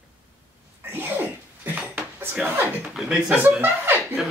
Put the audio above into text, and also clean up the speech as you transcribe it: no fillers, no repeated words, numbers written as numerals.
Yeah. That's a fact. It makes sense. That's a fact. It